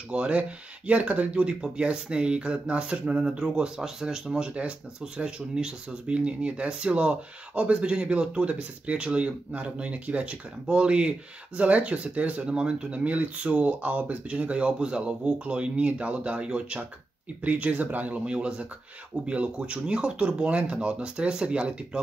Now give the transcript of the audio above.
Gore, jer kada ljudi pobjesne i kada nasrnu na drugo, svašta se nešto može desiti, na svu sreću ništa se ozbiljnije nije desilo. Obezbeđenje je bilo tu da bi se spriječili naravno i neki veći karamboli. Zaletio se Terza u jednom momentu na Milicu, a obezbeđenje ga je obuzalo, vuklo i nije dalo da joj čak i priđe i zabranilo mu je ulazak u Bijelu kuću. Njihov turbulentan odnos trese reality.